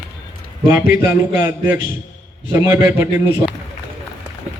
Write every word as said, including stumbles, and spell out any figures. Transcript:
વાપી તાલુકા અધ્યક્ષ સમયભાઈ પટેલનું સ્વાગત.